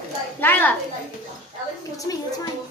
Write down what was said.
Nyla. It's me, it's mine.